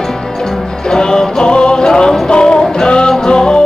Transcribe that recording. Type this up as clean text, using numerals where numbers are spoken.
Come home, come home, come home.